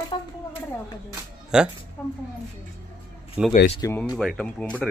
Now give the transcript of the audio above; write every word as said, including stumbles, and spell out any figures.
है नु कहे इसकी मम्मी भाई टेम्पू में बढ़।